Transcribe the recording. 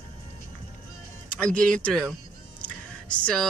I'm getting through. So